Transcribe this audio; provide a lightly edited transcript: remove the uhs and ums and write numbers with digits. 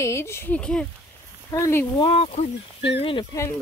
Age, he can't hardly walk when you're in a pen.